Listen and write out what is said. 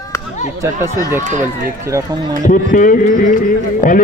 পিকচারটা শুধু দেখতে বলছি যে কীরকম মানে। 50।